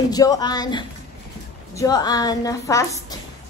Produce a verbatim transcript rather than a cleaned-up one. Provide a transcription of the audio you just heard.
Joanne, Joanne Fast.